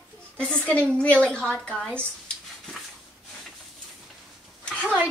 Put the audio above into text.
This is getting really hot, guys. Hello.